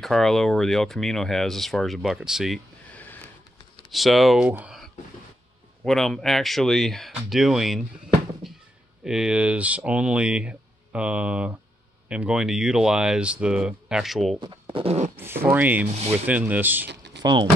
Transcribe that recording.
Carlo or the El Camino has as far as a bucket seat. So what I'm actually doing is only am going to utilize the actual frame within this foam.